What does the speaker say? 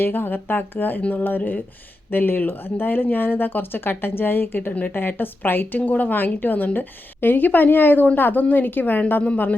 വേഗം അകത്താക്കുക എന്നുള്ളൊരു ഇതല്ലേ ഉള്ളൂ. എന്തായാലും ഞാനിതാ കുറച്ച് കട്ടൻ ചായയൊക്കെ ഇട്ടിട്ടുണ്ട് കേട്ടോ. ഏട്ടൻ സ്പ്രൈറ്റും കൂടെ വാങ്ങിയിട്ട് വന്നിട്ടുണ്ട്. എനിക്ക് പനിയായതുകൊണ്ട് അതൊന്നും എനിക്ക് വേണ്ടെന്നും പറഞ്ഞ്.